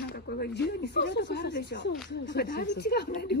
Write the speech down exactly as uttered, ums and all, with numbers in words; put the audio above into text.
なんかこれ自由にするとこあるでしょ。そうそうそう。なんかだいぶ違うね。